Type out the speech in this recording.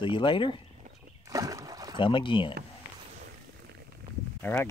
See you later. Come again. All right,